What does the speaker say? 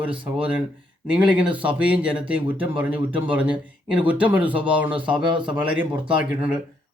ഒരു സഹോദരൻ, നിങ്ങളിങ്ങനെ സഭയും ജനത്തെയും കുറ്റം പറഞ്ഞ് കുറ്റം പറഞ്ഞ് ഇങ്ങനെ കുറ്റം പറഞ്ഞ സ്വഭാവമുണ്ട്, സഭ പലരെയും പുറത്താക്കിയിട്ടുണ്ട്.